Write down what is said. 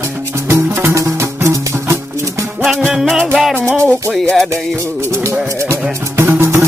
Wanga nazar mo ko ya dan yo.